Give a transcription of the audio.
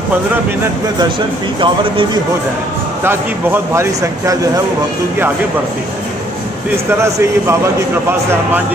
15 minute में दर्शन peak hour में भी हो जाए, ताकि बहुत भारी संख्या जो है वो भक्तों की आगे बढ़ती है। तो इस तरह से ये बाबा की कृपा से, हनुमान जी।